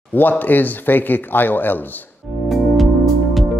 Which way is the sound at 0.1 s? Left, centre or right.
Left.